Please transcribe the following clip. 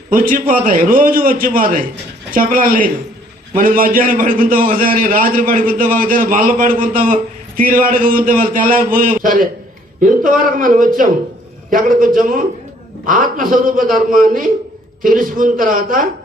వచ్చిపోతాయి, రోజు వచ్చిపోతాయి, చెప్పడం లేదు. మనం మధ్యాహ్నం పడుకుంటాం ఒకసారి, రాత్రి పడుకుంటాం ఒకసారి, మళ్ళీ పడుకుంటాము, తీరువాడుగా ఉంటే మళ్ళీ తెల్లారి పోయి. సరే, ఇంతవరకు మనం వచ్చాము. ఎక్కడికి వచ్చాము? ఆత్మస్వరూప ధర్మాన్ని తెలుసుకున్న తర్వాత.